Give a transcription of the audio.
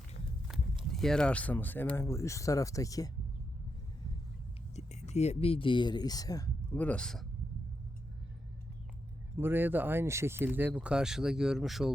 Diğer arsamız hemen bu üst taraftaki, bir diğeri ise burası. Buraya da aynı şekilde bu karşıda görmüş olduğunuz.